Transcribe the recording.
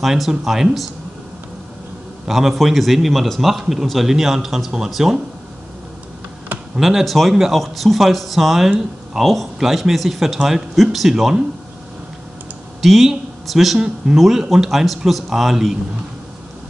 1 und 1. Da haben wir vorhin gesehen, wie man das macht mit unserer linearen Transformation. Und dann erzeugen wir auch Zufallszahlen, auch gleichmäßig verteilt, y, die zwischen 0 und 1 plus a liegen.